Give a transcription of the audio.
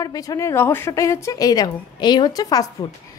পেছনের রহস্যটাই হচ্ছে এই দেখো, এই হচ্ছে ফাস্টফুড।